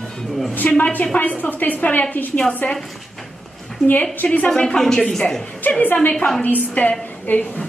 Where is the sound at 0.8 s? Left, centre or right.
Left.